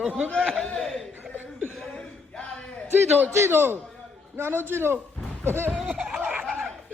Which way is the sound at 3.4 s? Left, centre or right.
Right.